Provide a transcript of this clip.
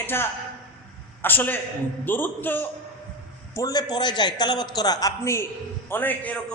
এটা আসলে দরুদ তো পড়লে পড়ায় যায়, তেলাওয়াত করা। আপনি অনেক এরকম।